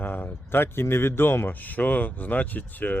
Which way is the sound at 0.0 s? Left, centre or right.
Left.